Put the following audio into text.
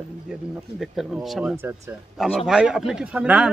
দিয়ে দিন, আপনি দেখতে পারবেন সামনে। আচ্ছা আচ্ছা। আমার ভাই, আপনি কি ফ্যামিলি?